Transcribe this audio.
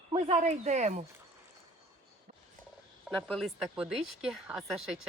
Ми зараз йдемо. Напились так водички, а це ще й.